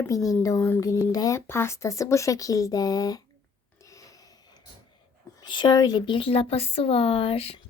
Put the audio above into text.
Barbie'nin doğum gününde pastası bu şekilde. Şöyle bir lapası var.